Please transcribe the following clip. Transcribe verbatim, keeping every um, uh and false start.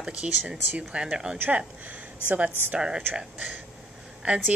Application to plan their own trip. So let's start our trip and see.